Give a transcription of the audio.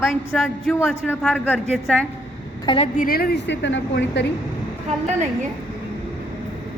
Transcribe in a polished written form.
बाबांचा जीव वाचणं फार गरजेचं आहे. खायला दिलेलं दिसते त्यांना कोणीतरी, खाल्लं नाही आहे.